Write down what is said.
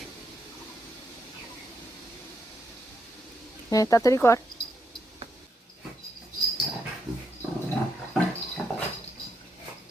হ্যাঁ, তাড়াতাড়ি কর।